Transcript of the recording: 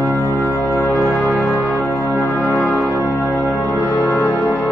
(no speech)